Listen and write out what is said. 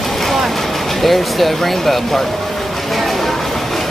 What? There's the rainbow part.